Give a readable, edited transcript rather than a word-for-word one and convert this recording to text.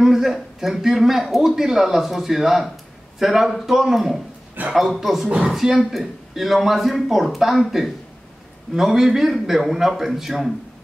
Sentirme útil a la sociedad, ser autónomo, autosuficiente y lo más importante, no vivir de una pensión.